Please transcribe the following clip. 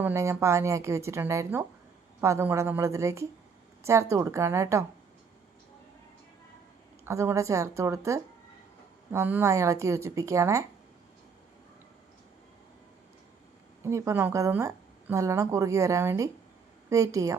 മുന്നേ ഞാൻ പാനിയാക്കി വെച്ചിട്ടുണ്ടായിരുന്നു. അപ്പോൾ അതും കൂടെ നമ്മളിതിലേക്ക് ചേർത്ത് കൊടുക്കുകയാണ് കേട്ടോ. അതും കൂടെ ചേർത്ത് കൊടുത്ത് നന്നായി ഇളക്കി യോജിപ്പിക്കുകയാണേ. ഇനിയിപ്പോൾ നമുക്കതൊന്ന് നല്ലോണം കുറുകി വരാൻ വേണ്ടി വെയിറ്റ് ചെയ്യാം.